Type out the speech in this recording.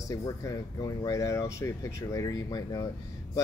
They were kind of going right at it. I'll show you a picture later. You might know it.